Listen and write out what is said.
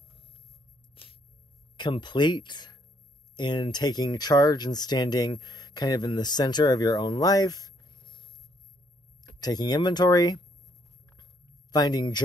Complete in taking charge and standing kind of in the center of your own life, taking inventory, finding joy.